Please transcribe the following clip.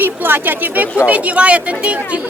Платять, і ви куди діваєте тих дітей?